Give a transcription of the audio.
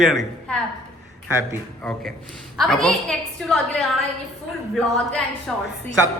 Happy. Okay. അപ്പൊ next വ്ലോഗിൽ കാണാം. ഇനി full vlog and shorts.